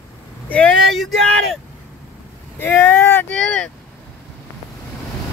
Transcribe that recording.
Yeah, you got it. Yeah, get it.